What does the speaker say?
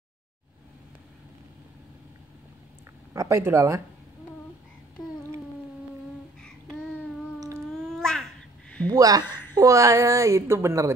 Apa itu, Lala? Buah. Wah, itu bener.